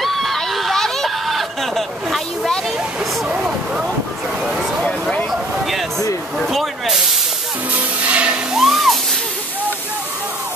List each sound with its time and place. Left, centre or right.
0.0 s a sound: centre
3.3 s vehicle: centre
4.5 s a sound: centre
6.3 s spray: centre
7.7 s music: right
8.5 s music: centre